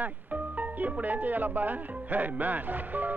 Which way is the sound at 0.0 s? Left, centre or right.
Right.